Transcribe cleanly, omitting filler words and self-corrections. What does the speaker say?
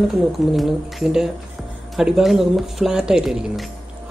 നോക്കുമ്പോൾ നിങ്ങൾ ഇതിന്റെ അടിഭാഗം നോക്കുമ്പോൾ ഫ്ലാറ്റായിട്ടായിരിക്കുന്നത്.